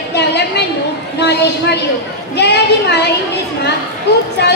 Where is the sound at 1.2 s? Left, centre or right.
Left.